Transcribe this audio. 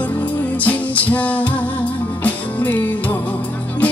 ชินชา ไม่มอง